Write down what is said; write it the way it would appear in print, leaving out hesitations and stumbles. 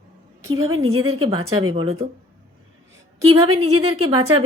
কিভাবে নিজেদেরকে বাঁচাবে বলো তো? কিভাবে নিজেদেরকে বাঁচাবে?